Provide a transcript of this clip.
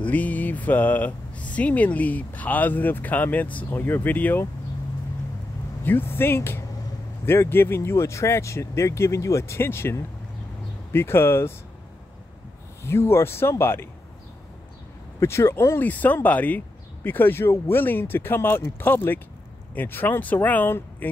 Leave seemingly positive comments on your video. You think they're giving you attraction, they're giving you attention because you are somebody. But you're only somebody because you're willing to come out in public and trounce around.